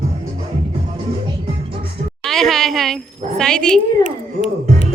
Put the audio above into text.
Hi hi hi Saidi.